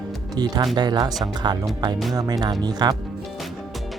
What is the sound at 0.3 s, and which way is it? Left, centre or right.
Speech, right.